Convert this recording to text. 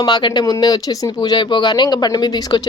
మాకంటే ముందే వచ్చేసింది పూజ అయిపోగానే ఇంకా బండి మీద తీసుకొచ్చి.